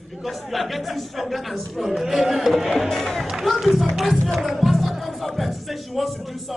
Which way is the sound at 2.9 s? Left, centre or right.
Centre.